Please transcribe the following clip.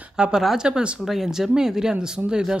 அப்போ ராஜாபா சொல்கிறேன், என் ஜென்ம எதிரி அந்த சுந்தரி தான்.